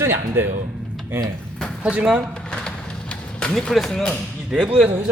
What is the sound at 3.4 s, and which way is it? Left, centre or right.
Speech, centre.